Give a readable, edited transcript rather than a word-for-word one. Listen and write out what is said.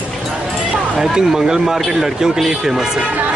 I think Mangal market लड़कियों के लिए फेमस है।